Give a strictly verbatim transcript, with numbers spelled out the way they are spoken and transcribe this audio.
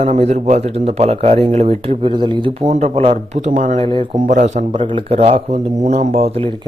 நாம் எதிர்பார்த்துட்டு இருந்த பல காரியங்களை வெற்றி பெறுதல், இது போன்ற பல அற்புதமான நிலையில் கும்பராசி அன்பர்களுக்கு ராகு வந்து மூணாம் பாவத்தில் இருக்கின்ற.